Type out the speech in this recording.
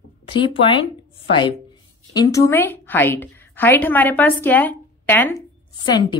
3.5 into में height, height हमारे पास क्या है 10 सेंटीमीटर।